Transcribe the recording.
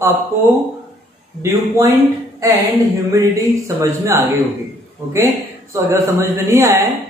आपको dew point and humidity समझ में आ गई होगी। ओके, सो अगर समझ में नहीं आया है।